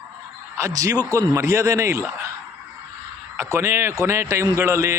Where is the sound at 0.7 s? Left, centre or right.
Right.